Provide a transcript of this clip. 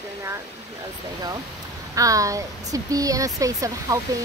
Doing that as they go. To be in a space of helping.